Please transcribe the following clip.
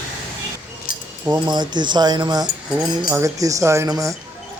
ஓம் அகத்தீசாய நம. ஓம் அகத்தீசாய நம.